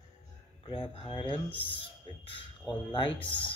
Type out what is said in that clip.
Grab irons with all lights.